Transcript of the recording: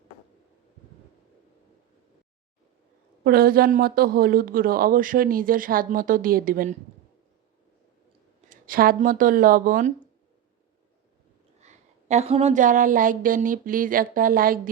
প্রয়োজন মতো হলুদ গুঁড়ো, অবশ্যই নিজের স্বাদ মতো দিয়ে দিবেন। স্বাদ মতো লবণ। এখনও যারা লাইক দেননি প্লিজ একটা লাইক।